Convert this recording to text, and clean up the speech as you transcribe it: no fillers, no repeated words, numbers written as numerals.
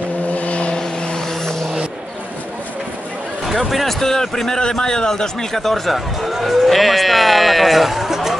Què opines tu del 1 de mayo del 2014? Com està la cosa?